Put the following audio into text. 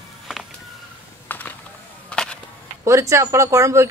பொரிச்ச அப்பளம் குழம்பு.